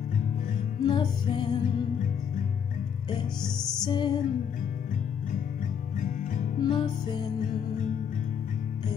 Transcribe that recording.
Nothing is sin. Nothing.